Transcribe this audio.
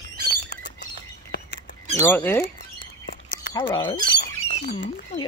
You right there? Hello. Are you